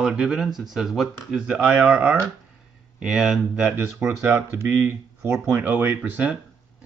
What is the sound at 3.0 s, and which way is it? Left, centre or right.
Speech, centre.